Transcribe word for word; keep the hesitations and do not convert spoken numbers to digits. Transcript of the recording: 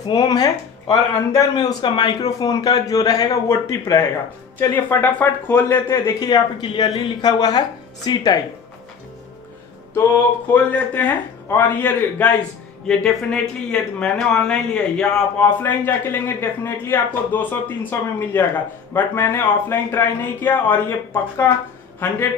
Foam है और अंदर में उसका माइक्रोफोन का जो रहेगा वो टिप रहेगा। चलिए फटाफट खोल लेते हैं। देखिए यहाँ पे क्लियरली लिखा हुआ है सी टाइप, तो खोल लेते हैं। और ये गाइस ये डेफिनेटली ये मैंने ऑनलाइन लिया है, या आप ऑफलाइन जाके लेंगे डेफिनेटली आपको दो सौ तीन सौ में मिल जाएगा, बट मैंने ऑफलाइन ट्राई नहीं किया और ये पक्का हंड्रेड।